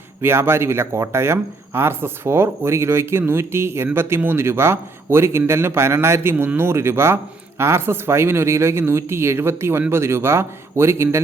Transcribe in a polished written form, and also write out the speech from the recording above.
വ്യാപാരി വില കോട്ടയം. RSS 4 ഒരു കിലോയ്ക്ക് 183 രൂപ, ഒരു ക്വിന്റലിന് 18,300 രൂപ. RSS 5-ന് ഒരു കിലോയ്ക്ക് 179 രൂപ, ഒരു ക്വിന്റലിന്.